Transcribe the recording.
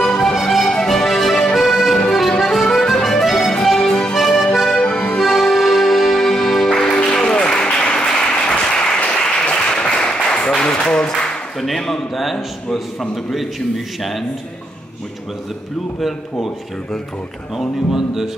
The name of that was from the great Jimmy Shand, which was the Bluebell Polka. Bluebell Polka. Only one that